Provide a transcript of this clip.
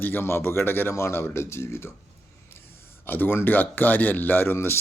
അധികം അപകടകരമാണ് അവരുടെ ജീവിതം. അതുകൊണ്ട് അക്കാര്യം എല്ലാവരും ഒന്ന്.